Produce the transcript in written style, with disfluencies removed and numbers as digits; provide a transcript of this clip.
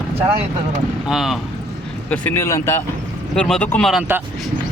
ಚೆನ್ನಾಗಿತ್ತು ಗುರು. ಹಾಂ, ಇವ್ರು ಸುನಿಲ್ ಅಂತ, ಇವ್ರು ಮಧುಕುಮಾರ್ ಅಂತ.